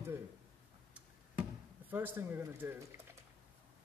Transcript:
Do. The first thing we're going to do.